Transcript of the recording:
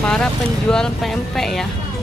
Para penjual pempek ya.